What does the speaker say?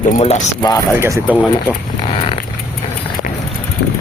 Dumulas, bakal kasi itong ano to.